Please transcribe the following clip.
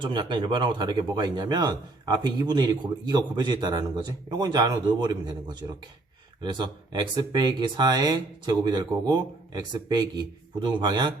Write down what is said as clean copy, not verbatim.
좀 약간 일반하고 다르게 뭐가 있냐면 앞에 2분의 1이 2가 곱해져 있다라는 거지. 요거 이제 안으로 넣어버리면 되는 거지, 이렇게. 그래서 x 빼기 4의 제곱이 될 거고 x 빼기 부등 방향.